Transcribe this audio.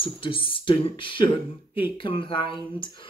Of distinction, he complained.